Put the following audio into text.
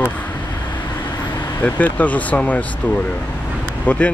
И опять та же самая история. Вот я